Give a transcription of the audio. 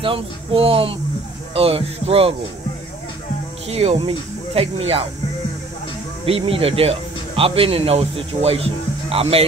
Some form of struggle. Kill me. Take me out. Beat me to death. I've been in those situations. I made